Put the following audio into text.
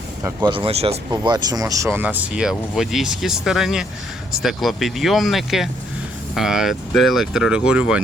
Також ми зараз побачимо, що у нас є у водійській стороні стеклопідйомники, електрорегулювання.